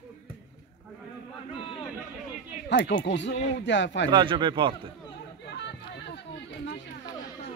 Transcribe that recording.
Hai, Coco, unde fain. Trage pe parte.